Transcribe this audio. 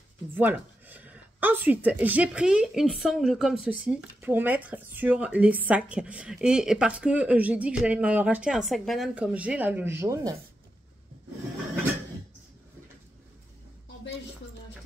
Voilà. Ensuite, j'ai pris une sangle comme ceci pour mettre sur les sacs. Et parce que j'ai dit que j'allais me racheter un sac banane comme j'ai là, le jaune. En beige, je faudrait acheter.